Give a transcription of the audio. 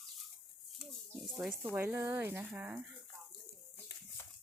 นี่สวยๆเลยนะคะ